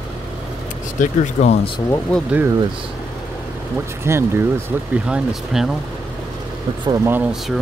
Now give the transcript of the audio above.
Sticker's gone. So what we'll do is, what you can do is look behind this panel, look for a model and serial